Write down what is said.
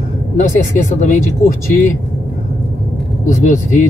Não se esqueça também de curtir os meus vídeos.